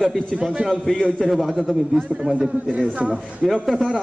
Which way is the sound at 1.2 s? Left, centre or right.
Centre.